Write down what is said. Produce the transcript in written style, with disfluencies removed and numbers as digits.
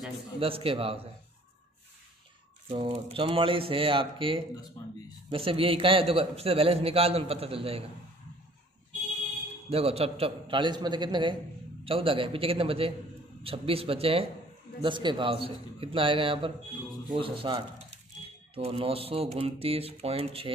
10 के भाव से। तो 44 है आपके, वैसे भी यही कहाँ है, देखो इससे बैलेंस निकाल दो पता चल जाएगा। देखो 40 में तो कितने गए, 14 गए, पीछे कितने बचे, 26 बचे हैं 10 के भाव से। कितना आएगा यहाँ पर, 260। तो 929.6।